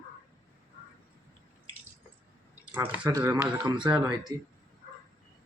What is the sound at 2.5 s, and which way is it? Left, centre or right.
Speech, centre.